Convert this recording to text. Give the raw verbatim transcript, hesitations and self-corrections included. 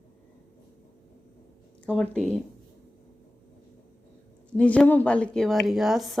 కాబట్టి నిజము పలికే వారిగా.